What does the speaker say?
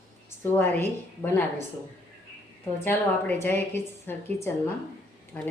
સુવારી બનાવીશું. તો ચાલો આપણે જઈએ કિચનમાં. અને